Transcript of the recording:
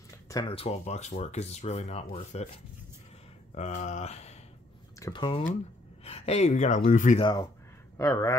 10 or 12 bucks for it because it's really not worth it. Capone. Hey, we got a Luffy though. All right.